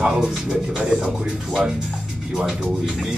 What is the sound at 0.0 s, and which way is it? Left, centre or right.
Speech, centre.